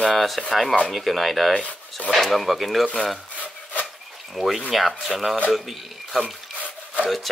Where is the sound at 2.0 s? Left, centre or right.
Left.